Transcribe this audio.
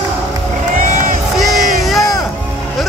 Россия!